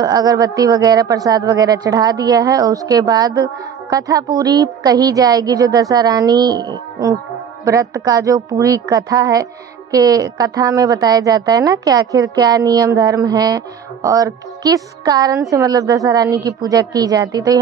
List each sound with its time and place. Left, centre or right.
0.0 s a woman's voice: centre